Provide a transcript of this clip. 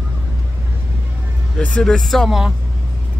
Yuh see di summer,